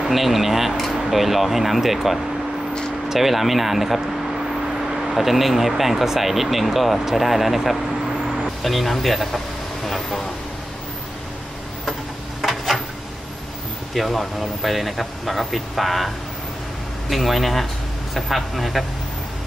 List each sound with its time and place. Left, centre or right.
0.0 s speech: centre
12.4 s a sound: centre
13.9 s speech: centre
17.1 s speech: centre